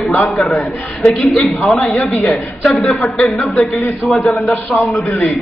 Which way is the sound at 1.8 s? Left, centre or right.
Left.